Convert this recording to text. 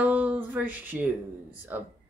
Silver shoes of